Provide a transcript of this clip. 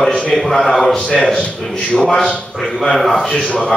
Προορισμοί που είναι ανταγωνιστές του νησιού μας, προκειμένου να αυξήσουμε το